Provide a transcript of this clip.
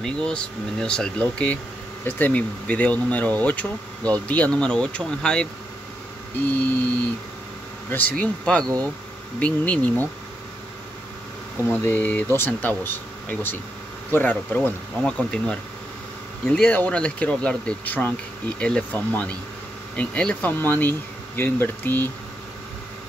Amigos, bienvenidos al bloque. Este es mi video número 8, el día número 8 en Hive. Y recibí un pago bien mínimo, como de 2 centavos, algo así. Fue raro, pero bueno, vamos a continuar. Y el día de ahora les quiero hablar de Trunk y Elephant Money. En Elephant Money yo invertí.